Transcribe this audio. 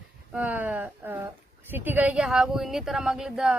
ಸಿಟಿಗಳಿಗೆ ಹಾಗೂ ಇನ್ನಿತರ ಮಗ್ಲಿದ್ದ.